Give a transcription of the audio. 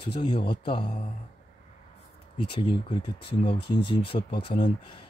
주장해왔다. 이 책이 그렇게 증가하고 김진섭 박사는.